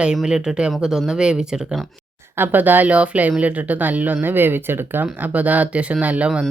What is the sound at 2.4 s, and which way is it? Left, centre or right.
Speech, right.